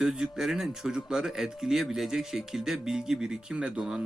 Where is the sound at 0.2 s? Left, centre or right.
Centre.